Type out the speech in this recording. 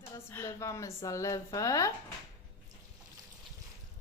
Teraz wlewamy zalewę.